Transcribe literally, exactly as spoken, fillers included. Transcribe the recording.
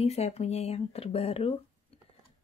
Ini saya punya yang terbaru.